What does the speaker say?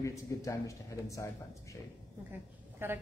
Maybe it's a good time just to head inside, find some shade. Okay. Gotta.